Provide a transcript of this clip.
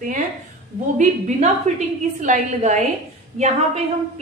हैं, वो भी बिना फिटिंग की सिलाई लगाए। यहाँ पे हम।